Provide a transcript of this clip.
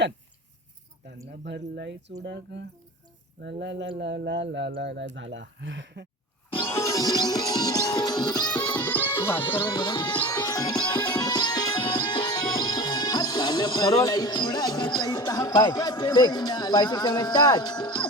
त्यांना भरलाय चुडा का ला ला ला ला ला ला ला ला झाला. तू हात कर बरं जरा. 5 6 5 6 7 start.